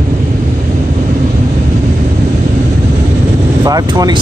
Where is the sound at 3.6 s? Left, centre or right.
Centre.